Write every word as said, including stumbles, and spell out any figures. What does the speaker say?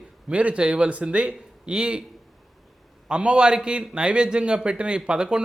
మీరు చేయవలసింది ఈ అమ్మవారికి నైవేద్యంగా పెట్టిన ఈ పదకొండు.